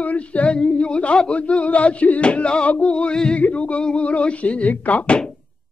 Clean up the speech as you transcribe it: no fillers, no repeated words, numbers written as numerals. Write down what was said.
출생유사부스가 신라고 이죽음으로 시니까.